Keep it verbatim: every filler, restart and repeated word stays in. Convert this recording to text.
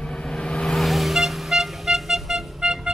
(no speech)